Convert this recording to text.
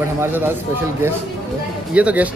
But हमारे साथ आज स्पेशल गेस्ट, ये तो गेस्ट।